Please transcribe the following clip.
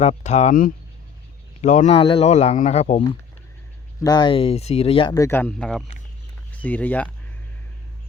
ปรับฐาน ล้อหน้าและล้อหลังนะครับผม ได้4ระยะด้วยกันนะครับ4ระยะ